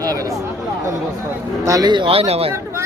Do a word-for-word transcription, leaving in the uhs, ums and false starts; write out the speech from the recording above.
তাহলে হয় না ভাই।